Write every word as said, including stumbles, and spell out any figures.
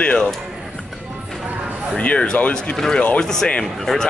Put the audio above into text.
Deal. For years, always keeping it real, always the same. Every time.